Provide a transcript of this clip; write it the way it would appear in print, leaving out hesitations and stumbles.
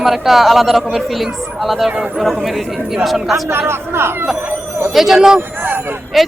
আমার একটা আলাদা রকমের ফিলিংস, আলাদা রকমের ইমোশন কাজ করে। এই জন্য।